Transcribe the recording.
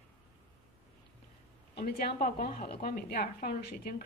我们将曝光好的光敏垫放入水晶壳。